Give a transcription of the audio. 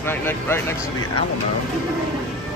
Right next to the Alamo.